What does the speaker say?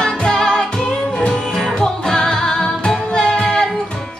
君を守れる。